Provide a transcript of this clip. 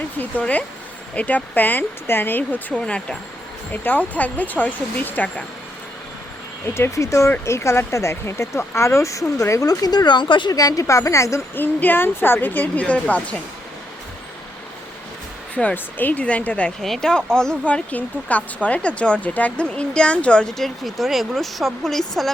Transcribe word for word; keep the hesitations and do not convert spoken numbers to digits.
ভিতরে এটা প্যান্ট, দেন এই হচ্ছে ওড়নাটা, এটাও থাকবে ছয়শো বিশ টাকা। এটার ভিতর এই কালারটা দেখেন, এটা তো আরও সুন্দর। এগুলো কিন্তু রং কষের গ্যারান্টি পাবেন, একদম ইন্ডিয়ান ফ্যাব্রিকের ভিতরে পাচ্ছেন। শার্টস এই ডিজাইনটা দেখেন, এটা অল ওভার কিন্তু কাজ করে, এটা জর্জেট, একদম ইন্ডিয়ান জর্জেটের ভিতরে। এগুলো সবগুলো ইসলাম।